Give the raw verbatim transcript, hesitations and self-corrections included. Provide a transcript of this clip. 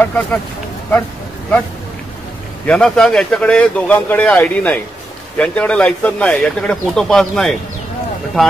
काढ काढ काढ काढ काढ. यांना सांग, याच्याकडे दोघांकडे आयडी नाही, यांच्याकडे लायसन नाही, याच्याकडे फोटो पास नाही. ठाणे.